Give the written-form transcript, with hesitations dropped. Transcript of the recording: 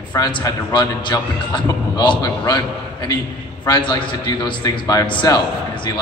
Franz had to run and jump and climb up a wall and run. And Franz likes to do those things by himself because he